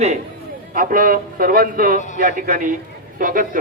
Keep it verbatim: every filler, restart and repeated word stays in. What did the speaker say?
आपलं सर्वांचं या ठिकाणी स्वागत करतो.